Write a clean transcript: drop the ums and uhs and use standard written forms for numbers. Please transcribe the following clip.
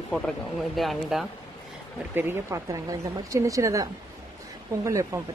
போட்டிருக்காங்க. இது அண்டா, ஒரு பெரிய பாத்திரங்கள், இந்த மாதிரி சின்ன சின்னதாக பொங்கல் வைப்போம்.